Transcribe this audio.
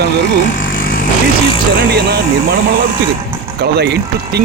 CC ಚರಂಡಿಯನ್ನು ನಿರ್ಮಾಣ ಮಾಡಲಾಗುತ್ತಿದೆ. ಕಳೆದ 8 ತಿಂಗಳ.